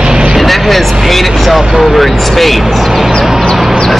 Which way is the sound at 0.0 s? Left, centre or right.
Centre.